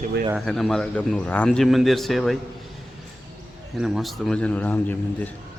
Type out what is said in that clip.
કે ભાઈ આ હેને મારા ગામનું રામજી મંદિર છે ભાઈ, એને મસ્ત મજાનું રામજી મંદિર.